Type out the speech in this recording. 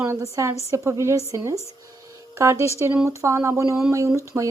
Sonra da servis yapabilirsiniz. Kardeşlerim Mutfağı'na abone olmayı unutmayın.